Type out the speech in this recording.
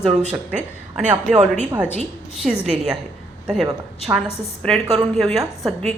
जळू शकते आणि आपली ऑलरेडी भाजी शिजलेली आहे. तर हे बघा, छान असं स्प्रेड करून घेऊया सगळी.